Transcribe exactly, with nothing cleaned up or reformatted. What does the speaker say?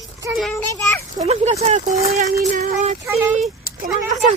도망가자. 도망가자, 고양이 나왔지. 도망가자.